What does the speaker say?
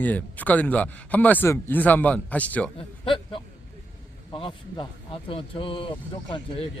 축하드립니다. 한 말씀 인사 한번 하시죠. 네, 형 반갑습니다. 아무튼 저 부족한 저에게.